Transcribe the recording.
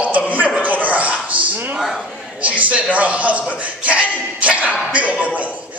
The miracle to her house. She said to her husband, can I build a room?